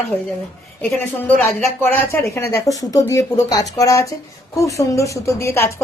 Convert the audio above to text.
হয়ে যাবে। এখানে সুন্দর আজরাক করা আছে, আর এখানে দেখো সুতো দিয়ে পুরো কাজ করা আছে, খুব সুন্দর সুতো দিয়ে কাজ।